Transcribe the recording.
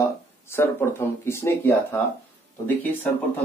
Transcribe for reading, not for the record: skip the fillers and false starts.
सर्वप्रथम किसने किया था? तो देखिए सर्वप्रथम।